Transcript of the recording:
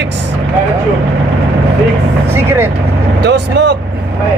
Six. Cigarette. To smoke.